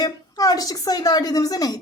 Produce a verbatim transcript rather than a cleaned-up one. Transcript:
Ardışık sayılar dediğimizde neydi?